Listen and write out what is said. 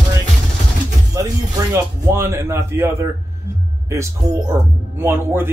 Letting you bring up one and not the other is cool, or one or the